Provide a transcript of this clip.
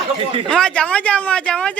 মজা মজা মজা মজা।